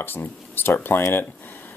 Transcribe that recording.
And start playing it.